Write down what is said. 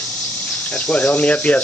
That's what held me up yesterday.